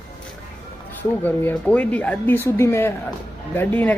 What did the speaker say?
શું કરું યાર, કોઈ દી આજ દી સુધી મેં ગાડીને.